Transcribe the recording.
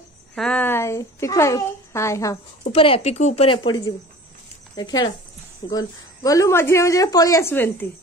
High Piku, high. ହଁ, ଉପରେ ପିକୁ, ଉପରେ ପଡିଯିବୁ। ଖେଳ। ଗଲୁ, ମଝିରେ ମଝିରେ ପଳେଇ ଆସିବୁ ଏମିତି।